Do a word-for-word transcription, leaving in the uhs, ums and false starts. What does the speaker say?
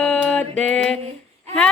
Birthday.